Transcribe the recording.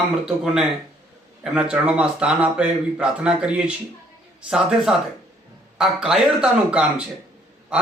મૃતકોને એમના ચરણોમાં સ્થાન આપે એવી પ્રાર્થના કરીએ છીએ. સાથે સાથે આ કાયરતાનું કામ છે.